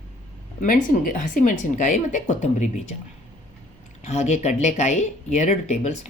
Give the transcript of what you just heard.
ಹಸಿಮೆಣಸಿನ್ಕಾಯಿ ಮತ್ತು ಕೊತ್ತಂಬರಿ ಬೀಜ, ಹಾಗೆ ಕಡಲೆಕಾಯಿ 2 ಟೇಬಲ್.